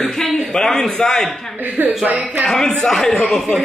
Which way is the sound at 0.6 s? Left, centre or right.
Centre.